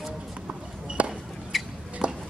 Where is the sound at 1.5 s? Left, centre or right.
Centre.